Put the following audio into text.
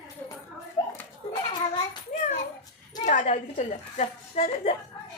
যা যা, ওইদিকে চলে যা, যা যা যা যা।